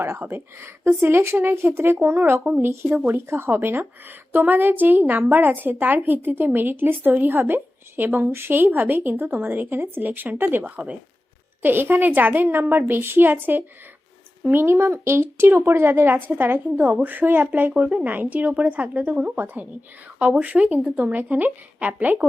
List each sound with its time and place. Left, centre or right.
0.0 s a woman's voice: right